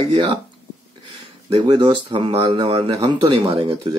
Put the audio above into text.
गया। देख भाई दोस्त, हम मारने वारने हम तो नहीं मारेंगे तुझे।